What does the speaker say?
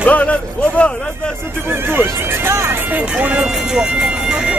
Bă, la se të kush.